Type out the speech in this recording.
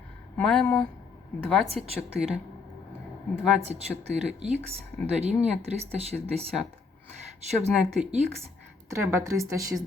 Маємо 24. 24х дорівнює 360. Щоб знайти х, треба 360.